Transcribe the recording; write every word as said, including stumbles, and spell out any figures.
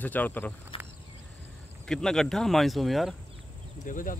चारों तरफ। कितना गड्ढा है माइंसों में यार। देखो।